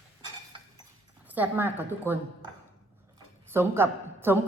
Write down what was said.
แซ่บมากค่ะทุกคน สมกับสม